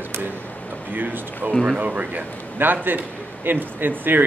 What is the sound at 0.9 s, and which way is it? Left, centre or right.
Speech, right.